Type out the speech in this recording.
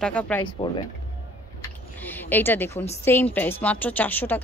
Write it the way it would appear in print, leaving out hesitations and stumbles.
টাকা প্রাইস পড়বে। এইটা দেখুন, সেম প্রাইস, মাত্র 400 টাকা।